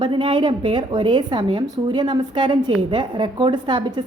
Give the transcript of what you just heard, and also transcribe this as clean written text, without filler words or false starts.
50,000 പേർ ഒരേ സമയം സൂര്യ നമസ്കാരം ചെയ്ത് റെക്കോർഡ് സ്ഥാപിച്ച.